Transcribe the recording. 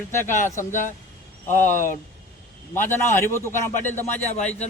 का समजा माझं नाव हरिभाऊ तुकाराम पाटील, तर माझ्या बाईचं.